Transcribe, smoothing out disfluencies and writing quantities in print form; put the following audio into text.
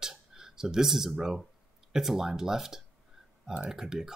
So this is a row. It's aligned left. It could be a